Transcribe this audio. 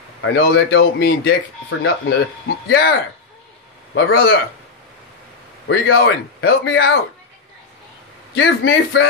I know that don't mean dick for nothing. Yeah! My brother! Where you going? Help me out! Give me